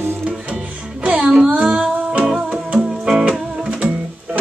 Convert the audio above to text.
Them up.